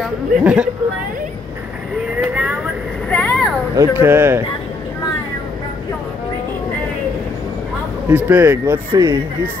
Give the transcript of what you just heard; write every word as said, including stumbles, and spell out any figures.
Okay. He's big. Let's see. He's